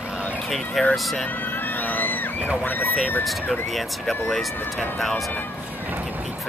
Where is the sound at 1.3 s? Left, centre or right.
Left.